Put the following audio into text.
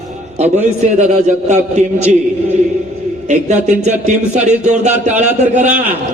अभय दादा जगताप टीमची. एकदा त्यांच्या टीमसाठी जोरदार टाळ्या तर करा.